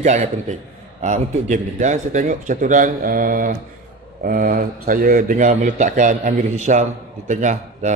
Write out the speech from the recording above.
Yang penting untuk game ni. Dan saya tengok percaturan saya dengan meletakkan Amir Hisham di tengah.